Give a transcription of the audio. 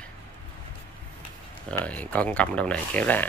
Rồi con cong đầu này kéo ra.